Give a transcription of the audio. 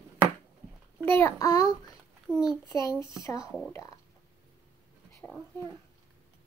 They all need things to hold up. So, yeah.